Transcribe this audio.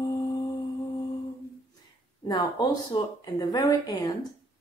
Now also in the very end,